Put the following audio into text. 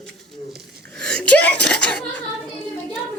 Gel.